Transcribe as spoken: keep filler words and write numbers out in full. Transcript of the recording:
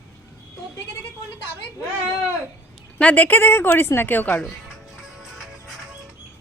তোর দেখে দেখে করলে তো আরোই। না, দেখে দেখে করিস না কেউ কারো।